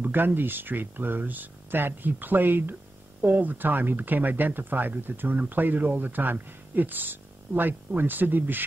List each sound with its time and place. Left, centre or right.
0.0 s speech: right